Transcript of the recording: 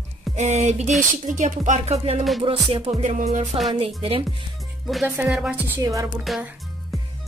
Bir değişiklik yapıp arka planımı burası yapabilirim. Onları falan da eklerim. Burada Fenerbahçe şeyi var. Burada.